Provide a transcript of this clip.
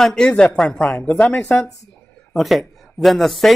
Is f prime prime. Does that make sense? Okay. Then the same.